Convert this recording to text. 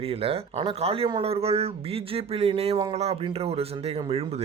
தெரியல. ஆனா காளியம்மாள் அவர்கள் பிஜேபியில் இணைவாங்களா அப்படின்ற ஒரு சந்தேகம் எழும்புது.